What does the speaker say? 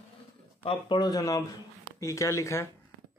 अब पढ़ो जनाब, ये क्या लिखा है।